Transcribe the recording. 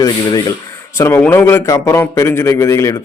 விதைகள். ஸோ நம்ம உணவுகளுக்கு அப்புறம் பெருஞ்சீரக விதைகள் எடுத்து.